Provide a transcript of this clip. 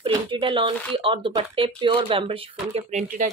Printed है lawn की और दुपट्टे प्योर बैम्बर शिफॉन के प्रिंटेड है।